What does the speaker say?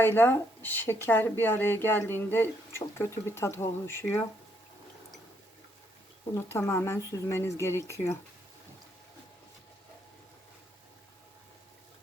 Ile şeker bir araya geldiğinde çok kötü bir tat oluşuyor. Bunu tamamen süzmeniz gerekiyor.